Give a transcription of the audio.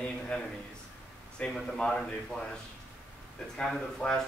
Main enemies. Same with the modern day Flash. It's kind of the Flash.